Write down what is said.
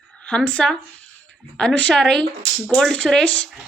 Hamsa, Anusha Rai, gold Suresh.